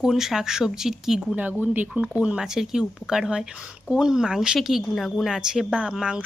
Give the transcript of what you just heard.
কোন শাক সবজির কী গুণাগুণ, দেখুন কোন মাছের কী উপকার হয়, কোন মাংসে কী গুণাগুণ আছে, বা মাংস।